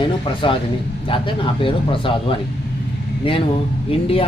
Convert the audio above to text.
నేను ప్రసాద్ని, లేకపోతే నా పేరు ప్రసాదు అని. నేను ఇండియా.